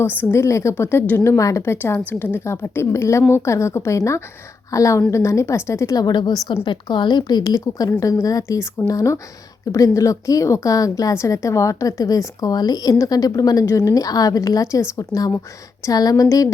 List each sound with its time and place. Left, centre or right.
0.0 s a woman's voice: left
1.4 s a woman's voice: left
1.7 s a woman's voice: left
6.1 s a woman's voice: left
13.7 s a woman's voice: left